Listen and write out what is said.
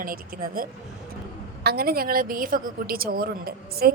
ഇരിക്കുന്നത്. അങ്ങനെ ഞങ്ങൾ ബീഫൊക്കെ കൂട്ടി ചോറുണ്ട്.